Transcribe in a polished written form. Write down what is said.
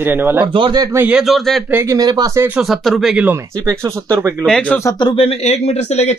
रहने वाला। और जॉर्जेट में ये जॉर्जेट रहेगी मेरे पास 170 रुपए किलो में, सिर्फ 170 रुपए किलो। 170 रुपए में 1 मीटर से लेके।